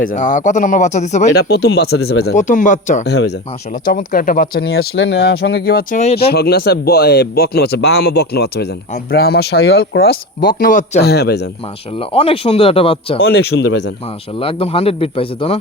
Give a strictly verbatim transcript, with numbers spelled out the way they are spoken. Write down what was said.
ভাইজান। আহ, কত নম্বর বাচ্চা দিছে ভাই? এটা প্রথম বাচ্চা দিছে ভাইজান। প্রথম বাচ্চা। হ্যাঁ ভাইজান। মাশাআল্লাহ, চমৎকার একটা বাচ্চা নিয়ে আসলেন। আহ, সঙ্গে কি বাচ্চা ভাই এটা? সগনা স্যার বকনা বাচ্চা, বাহামা বকনা বাচ্চা ভাইজান। আহ, ব্রাহ্মা শাহিওয়াল ক্রস বকনা বাচ্চা। হ্যাঁ ভাইজান। মাশাআল্লাহ, অনেক সুন্দর একটা বাচ্চা। অনেক সুন্দর ভাইজান। মাশাআল্লাহ, একদম হান্ড্রেড বিট পাইছে তো না?